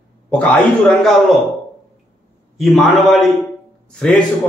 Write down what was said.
ఒక 5 రంగాల్లో ఈ మానవాళి శ్రేయస్సు.